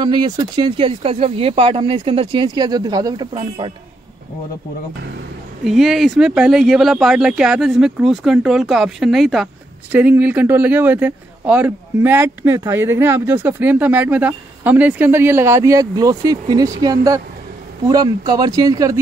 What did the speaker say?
हमने ये switch change किया, जिसका सिर्फ ये पार्ट हमने इसके अंदर चेंज किया, जो दिखा दो बेटा पुराने पार्ट, वो तो पूरा का ये इसमें पहले ये वाला पार्ट लग के आया था जिसमें क्रूज कंट्रोल का ऑप्शन नहीं था, steering wheel control लगे हुए थे और मैट में था। ये देख रहे हैं आप, जो उसका फ्रेम था मैट में था। हमने इसके अंदर ये लगा दिया है ग्लोसी फिनिश के अंदर, पूरा कवर चेंज कर दिया।